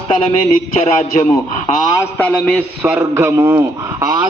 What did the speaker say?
స్థలమే నిత్య రాజ్యము, ఆ స్థలమే స్వర్గము, ఆ.